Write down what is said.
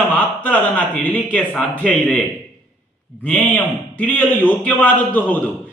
ಮಾತ್ರ ಅದನ್ನು ತಿಳಿಲಿಕ್ಕೆ ಸಾಧ್ಯ ಇದೆ. ಜ್ಞೇಯಂ ತಿಳಿಯಲು ಯೋಗ್ಯವಾದದ್ದು ಹೌದು.